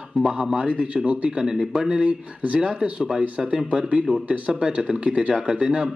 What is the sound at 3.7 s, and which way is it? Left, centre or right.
Speech, right.